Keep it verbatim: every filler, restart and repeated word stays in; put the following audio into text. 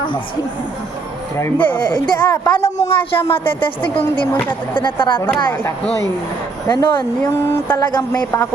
Hindi, Try mo lang. hindi ah, paano mo nga siya matetesting kung hindi mo siya tinatry? Bata ko eh. Ganon, yung talagang may pako.